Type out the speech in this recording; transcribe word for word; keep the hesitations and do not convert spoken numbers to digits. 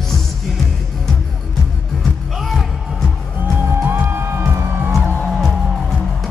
Skin.